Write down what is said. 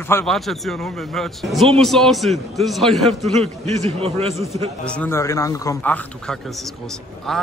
Fall warte ich jetzt hier und hol mir Merch. So musst du aussehen. This is how you have to look. Easy for President. Wir sind in der Arena angekommen. Ach du Kacke, ist das groß.